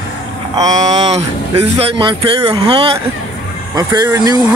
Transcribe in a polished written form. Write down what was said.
This is like my favorite haunt, my favorite new